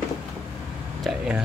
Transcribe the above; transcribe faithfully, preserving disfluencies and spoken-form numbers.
Chạy.